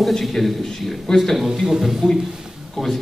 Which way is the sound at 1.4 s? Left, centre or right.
Centre.